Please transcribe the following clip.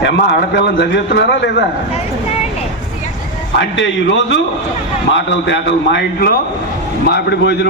ఏమ్మా ఆడపిల్లని చదివిస్తున్నారా లేదా? అంటే ఈరోజు మాటలు తేటలు మా ఇంట్లో మాపిడి భోజనం.